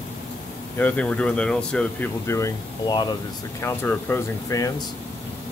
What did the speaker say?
The other thing we're doing that I don't see other people doing a lot of is the counter opposing fans.